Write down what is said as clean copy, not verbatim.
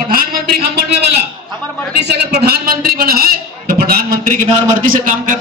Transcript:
प्रधानमंत्री हम बनवे वाला, हमार मर्जी से अगर प्रधानमंत्री बना है तो प्रधानमंत्री के हमार मर्जी से काम कर।